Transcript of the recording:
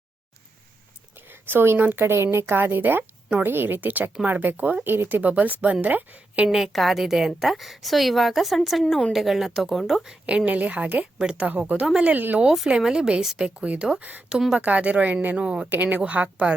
So ಇನ್ನೊಂದು ಕಡೆ ಎಣ್ಣೆ ಕಾದಿದೆ ನೋಡಿ, ಈ ರೀತಿ ಚೆಕ್ ಮಾಡಬೇಕು. ಈ ರೀತಿ ಬಬಲ್ಸ್ ಬಂದರೆ ಎಣ್ಣೆ ಕಾದಿದೆ ಅಂತ. ಸೊ ಇವಾಗ ಸಣ್ಣ ಸಣ್ಣ ಉಂಡೆಗಳನ್ನ ತಗೊಂಡು ಎಣ್ಣೆಲಿ ಹಾಗೆ ಬಿಡ್ತಾ ಹೋಗೋದು. ಆಮೇಲೆ ಲೋ ಫ್ಲೇಮಲ್ಲಿ ಬೇಯಿಸಬೇಕು ಇದು. ತುಂಬ ಕಾದಿರೋ ಎಣ್ಣೆಗೂ ಹಾಕಬಾರ್ದು.